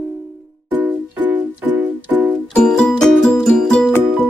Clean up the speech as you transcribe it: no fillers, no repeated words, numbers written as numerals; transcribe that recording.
(no speech)